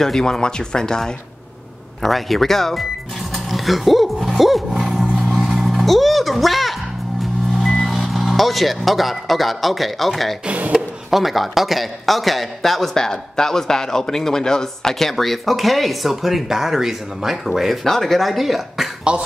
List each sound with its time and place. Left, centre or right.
0.0 s speech: centre
2.0 s a man's voice: centre
3.4 s roaring cats: centre
7.6 s vehicle: centre
8.0 s speech: centre
10.4 s cough: right
11.1 s a man's voice: centre
19.1 s speech: right